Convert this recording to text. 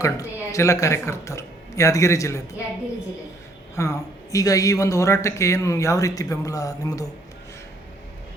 ಜಿಲ್ಲಾ ಕಾರ್ಯಕರ್ತರು, ಯಾದಗಿರಿ ಜಿಲ್ಲೆದು. ಯಾದಗಿರಿ ಜಿಲ್ಲೆ. ಹಾಂ, ಈಗ ಈ ಒಂದು ಹೋರಾಟಕ್ಕೆ ಏನು ಯಾವ ರೀತಿ ಬೆಂಬಲ ನಿಮ್ಮದು?